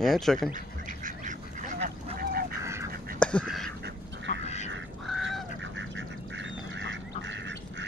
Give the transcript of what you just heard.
Yeah, chicken.